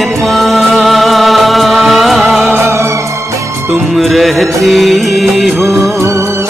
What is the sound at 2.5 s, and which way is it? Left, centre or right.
Music, right.